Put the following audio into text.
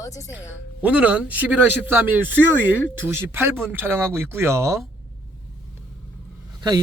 오늘은 11월 13일 수요일 2시 8분 촬영하고 있고요. 그냥.